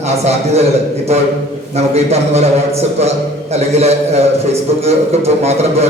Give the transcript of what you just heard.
ആ സാധ്യതകൾ ഇപ്പോൾ നമുക്ക് ഈ പറഞ്ഞ പോലെ വാട്സപ്പ് അല്ലെങ്കിൽ ഫേസ്ബുക്ക് ഒക്കെ മാത്രം.